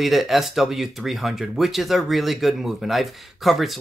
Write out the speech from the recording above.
SW300, which is a really good movement. I've covered